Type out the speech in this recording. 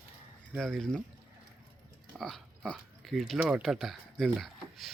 ഇതാ വരുന്നു. ആ ആ കീട്ടിലെ ഓട്ടട്ടാ. ഇതുണ്ടാ.